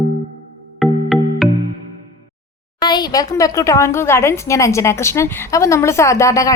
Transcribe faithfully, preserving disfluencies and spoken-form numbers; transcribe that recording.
Hi, welcome back to Travancore Gardens. ഞാൻ അഞ്ജന കൃഷ്ണൻ. അപ്പോൾ നമ്മൾ സാധാരണ.